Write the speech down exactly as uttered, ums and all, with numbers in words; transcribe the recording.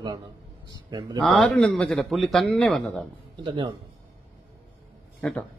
ആരും നിർമ്മിച്ചില്ല, പുള്ളി തന്നെ വന്നതാണ്. തന്നെ വന്നു. കേട്ടോ.